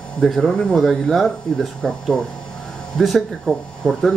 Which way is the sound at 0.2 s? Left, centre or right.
Centre.